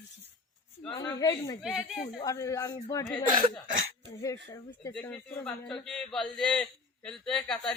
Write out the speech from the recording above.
আমি হেড মারতেছি ফুল, আর আমি বডি মারি হেড স্যার, বুঝতে দেখি তুমি পারছো কি বল যে খেলতে কাতারি।